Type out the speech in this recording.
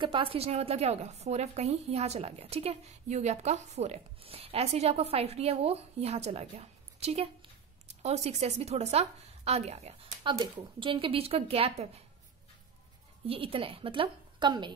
के पास खींचने का मतलब क्या होगा, 4f कहीं यहाँ चला गया, ठीक है, ये हो गया आपका 4f। ऐसे ही जो आपका 5d है वो यहाँ चला गया, ठीक है, और 6s भी थोड़ा सा आगे आ गया। अब देखो जो इनके बीच का गैप है ये इतना है, मतलब कम में।